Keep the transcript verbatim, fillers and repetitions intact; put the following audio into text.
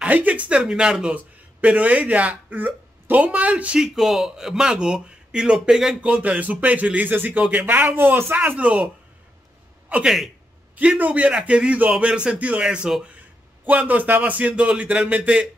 Hay que exterminarlos. Pero ella lo, toma al chico mago y lo pega en contra de su pecho y le dice así como que: "¡Vamos, hazlo!". Ok, ¿quién no hubiera querido haber sentido eso cuando estaba siendo literalmente